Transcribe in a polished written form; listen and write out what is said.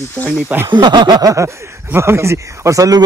चढ़ नहीं पाए। जी और सल्लू।